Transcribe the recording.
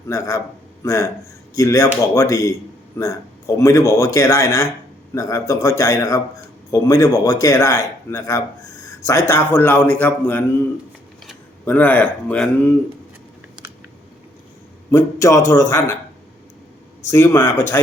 นะครับนะกินแล้วบอกว่าดีนะผมไม่ได้บอกว่าแก้ได้นะครับ ต้องเข้าใจนะครับ ผมไม่ได้บอกว่าแก้ได้นะครับ สายตาคนเรานี่ครับเหมือนอะไรอ่ะเหมือนจอโทรทัศน์อ่ะ ซื้อมาก็ใช้